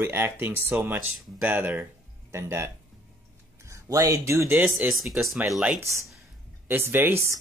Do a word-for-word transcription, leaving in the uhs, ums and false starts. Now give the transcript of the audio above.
Reacting so much better than that. Why I do this is because my lights is very